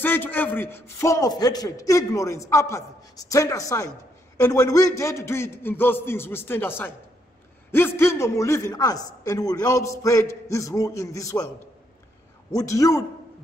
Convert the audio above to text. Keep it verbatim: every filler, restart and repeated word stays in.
Say to every form of hatred, ignorance, apathy, stand aside. And when we dare to do it in those things, we stand aside. His kingdom will live in us and will help spread his rule in this world. Would you